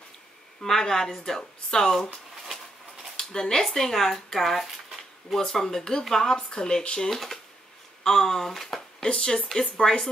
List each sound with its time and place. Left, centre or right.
0.7 s speech: centre
3.2 s speech: centre
7.1 s speech: centre
9.0 s speech: centre